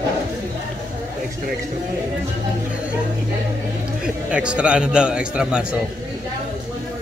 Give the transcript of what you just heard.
Extra, extra pa eh. Extra ano daw, extra muscle.